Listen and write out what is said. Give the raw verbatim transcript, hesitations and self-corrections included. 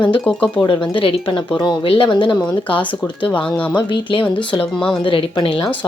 வந்து cocoa powder வந்து ready பண்ண போகிறோம். வெளில வந்து நம்ம வந்து காசு கொடுத்து வாங்காமல் வீட்டிலே வந்து சுலபமாக வந்து ரெடி பண்ணிடலாம். ஸோ.